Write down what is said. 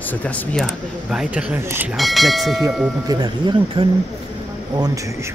Sodass wir weitere Schlafplätze hier oben generieren können. Und ich